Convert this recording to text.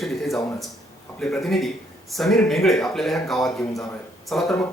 तिथे जाऊनच. आपले प्रतिनिधी समीर मेंगळे आपल्याला ह्या गावात घेऊन जाणार आहेत. चला तर मग.